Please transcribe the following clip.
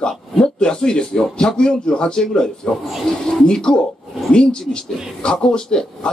もっと安いですよ。148円ぐらいですよ。肉をミンチにして加工して。